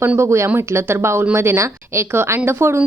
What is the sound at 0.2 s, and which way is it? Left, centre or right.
Speech, right.